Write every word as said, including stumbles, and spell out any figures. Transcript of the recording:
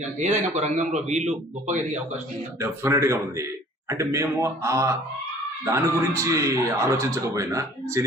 ఏదైనా ఒక రంగంలో వీళ్ళు గొప్పగా ఎదిగే అవకాశం ఉందా? డెఫినెట్గా ఉంది. అంటే మేము ఆ దాని గురించి ఆలోచించకపోయినా సినీ.